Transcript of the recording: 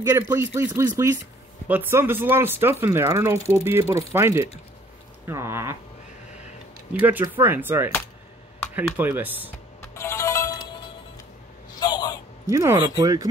Get it, please, please, please, please. But son, there's a lot of stuff in there. I don't know if we'll be able to find it. Aw. You got your friends. All right. How do you play this? Solo. You know how to play it. Come